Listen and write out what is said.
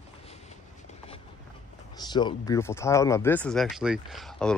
Still beautiful tile. Now this is actually a little